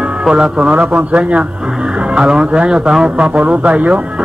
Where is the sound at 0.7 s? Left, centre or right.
Centre.